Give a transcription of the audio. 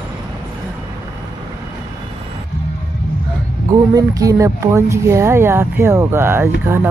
Gumin kine पहुंच गया, यहाँ पे होगा आज खाना।